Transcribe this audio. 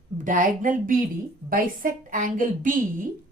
Diagonal BD bisect angle BE.